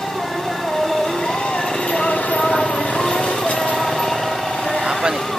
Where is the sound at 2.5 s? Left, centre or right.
Left.